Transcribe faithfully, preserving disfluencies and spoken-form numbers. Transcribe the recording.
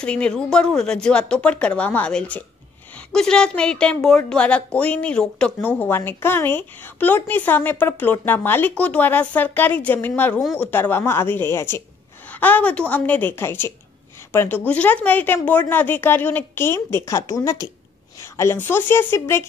શ્રીને રૂબરૂ રજૂઆતો પણ કરવામાં આવેલ છે. ગુજરાત મેરીટાઈમ બોર્ડ દ્વારા કોઈની રોકટોક ન હોવાને કારણે પ્લોટની સામે પણ પ્લોટના માલિકો દ્વારા સરકારી જમીનમાં રૂમ ઉતારવામાં આવી રહ્યા છે. આ બધું અમને દેખાય છે, પરંતુ ગુજરાત મેરીટાઈમ બોર્ડના અધિકારીઓને કેમ દેખાતું નથી? અલંગ સોસિયા શિપબ્રેક.